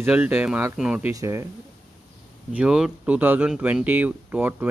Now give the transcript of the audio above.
Result है, mark notice है, जो 2020।